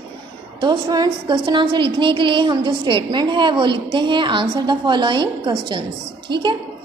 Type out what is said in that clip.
तो students, question answer लिखने के लिए हम जो स्टेटमेंट है वो लिखते हैं, answer the following questions, ठीक है।